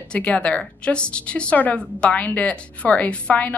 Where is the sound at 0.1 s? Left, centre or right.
Left.